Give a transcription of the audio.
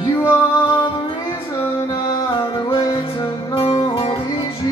You are the reason I've been waiting all these years.